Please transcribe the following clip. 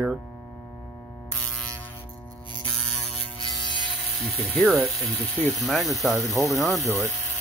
You can hear it and you can see it's magnetizing, holding on to it.